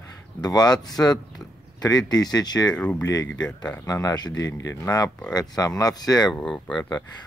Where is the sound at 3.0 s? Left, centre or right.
Left.